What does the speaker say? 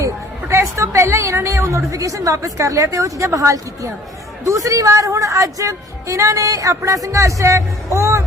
پروٹیسٹ توں پہلاں ہی ایہناں نے اوہ نوٹیفکیشن واپس کر لیا تے اوہ چیزاں بحال کیتیاں۔ دوسری وار ہن اج ایہناں نے اپنا سنگھرش ہے اوہ۔